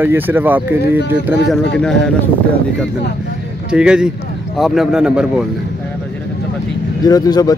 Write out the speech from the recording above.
ये सिर्फ आपके लिए जितना भी जानवर कितना है ना, सूरत हाल कर देना, ठीक है जी। आपने अपना नंबर बोलना है। 0332। 0332।